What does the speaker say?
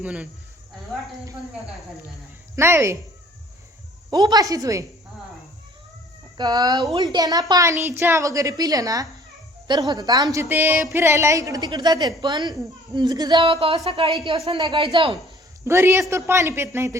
म्हणून. आणि वाटाणे पण मी काय खाल्लं नाही. नाही वे, उपाशीच वे. हा. का उलट्या ना पाणी चहा वगैरे पिलं ना तर होतात. आमचे ते फिरायला इकडे तिकडे जातात, पण जेव्हा का सकाळी किंवा संध्याकाळी जाऊन घरी येस तर पाणी पित नाही.